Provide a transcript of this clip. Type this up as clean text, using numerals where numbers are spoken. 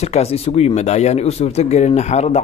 Shirkaas isugu yimid ayaanay u suurtagelin xaaladda.